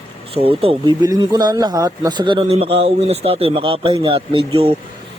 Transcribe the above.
So ito, bibilhin ko na ang lahat. Nasa ganun ay makauwi na si tatay, makapahinga at medyo